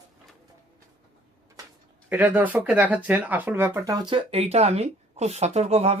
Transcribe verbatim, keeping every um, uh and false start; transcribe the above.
এটা দর্শককে দেখাচ্ছেন। আসল ব্যাপারটা হচ্ছে এইটা আমি খুব সতর্কভাবে।